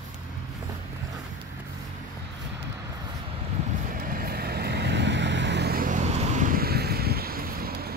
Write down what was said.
(no speech)